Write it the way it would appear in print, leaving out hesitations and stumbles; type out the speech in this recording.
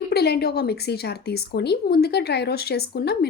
ఇప్పుడు ఇలాంటి ఒక మిక్సీ జార్ తీసుకొని ముందుగా డ్రై రోస్ట్ చేసుకున్న